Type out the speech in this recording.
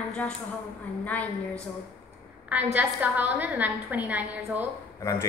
I'm Joshua Hollam. I'm 9 years old. I'm Jessica Holloman, and I'm 29 years old. And I'm